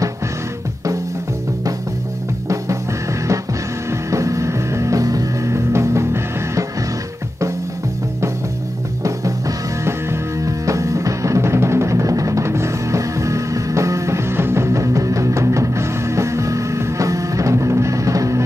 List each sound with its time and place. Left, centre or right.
4.1 s music: right
10.4 s music: right